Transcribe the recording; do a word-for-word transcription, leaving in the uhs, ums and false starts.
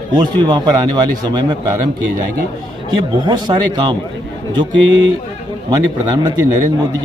Course भी वहाँ पर आने वाले समय में प्रारंभ किए जाएंगे। ये बहुत सारे काम जो कि माननीय प्रधानमंत्री नरेंद्र मोदी जी।